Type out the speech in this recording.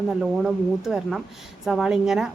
നല്ലോണം മൂത്ത് വരണം. സവാള ഇങ്ങനെ